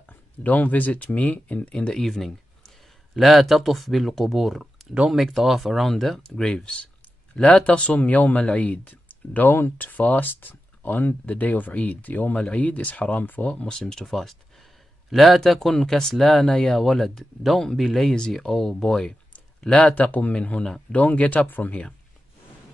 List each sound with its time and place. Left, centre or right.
0.4 s speech: left
2.0 s speech: centre
6.2 s speech: centre; by 13.7 s left
13.7 s speech: centre
19.6 s speech: left
20.3 s speech: left